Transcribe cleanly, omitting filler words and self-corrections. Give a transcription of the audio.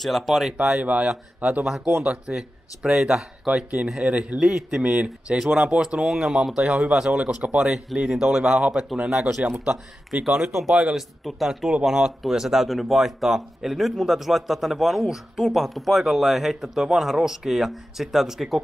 Siellä pari päivää ja laitoin vähän kontaktispreitä kaikkiin eri liittimiin. Se ei suoraan poistunut ongelmaa, mutta ihan hyvä se oli, koska pari liitintä oli vähän hapettuneen näköisiä, mutta vika nyt on paikallistettu tänne tulpan hattuun ja se täytyy nyt vaihtaa. Eli nyt mun täytyisi laittaa tänne vaan uusi tulpahattu paikalle ja heittää tuo vanha roskiin ja sitten täytyisikin koko